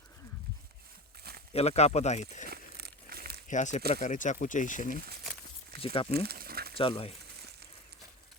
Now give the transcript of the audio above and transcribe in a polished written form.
याला कापत आहेत. हे असे प्रकारे चाकूच्या हिशेने त्याची कापणी चालू आहे.